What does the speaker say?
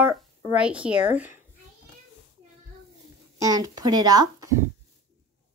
Right here and put it up.